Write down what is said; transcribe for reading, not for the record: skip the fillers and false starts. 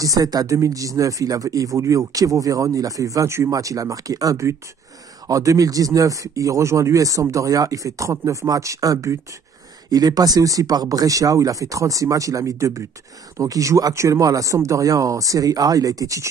2017 à 2019, il a évolué au Chievo Vérone. Il a fait 28 matchs, il a marqué un but. En 2019, il rejoint l'US Sampdoria. Il fait 39 matchs, un but. Il est passé aussi par Brescia où il a fait 36 matchs, il a mis 2 buts. Donc il joue actuellement à la Sampdoria en Serie A. Il a été titulaire.